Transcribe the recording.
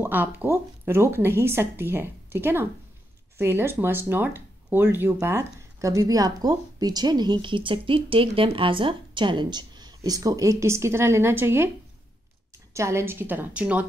आपको रोक नहीं सकती है, ठीक है ना। Failures must not hold you back, कभी भी आपको पीछे नहीं खींच सकती। Take them as a challenge, इसको एक किसकी तरह लेना चाहिए? चैलेंज की तरह, चुनौती।